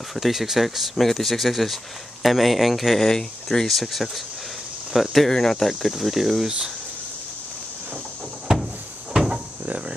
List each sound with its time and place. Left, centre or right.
0.1 s speech: centre
3.1 s speech: centre
3.6 s speech: centre
5.3 s speech: centre
9.1 s cupboard open or close: centre